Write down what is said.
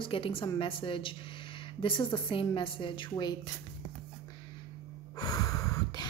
Getting some message. This is the same message. Wait.